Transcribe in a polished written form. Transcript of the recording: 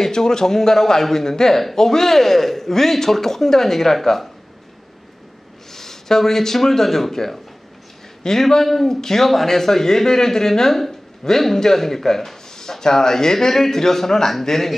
이쪽으로 전문가라고 알고 있는데 왜 저렇게 황당한 얘기를 할까? 자, 우리 질문을 던져볼게요. 일반 기업 안에서 예배를 드리면 왜 문제가 생길까요? 자, 예배를 드려서는 안 되는.